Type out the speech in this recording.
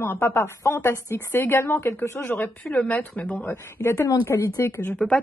Un papa fantastique. C'est également quelque chose, j'aurais pu le mettre, mais bon, il a tellement de qualité que je peux pas.